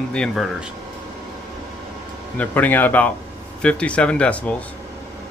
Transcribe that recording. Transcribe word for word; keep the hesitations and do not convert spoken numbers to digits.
The inverters. And they're putting out about fifty-seven decibels.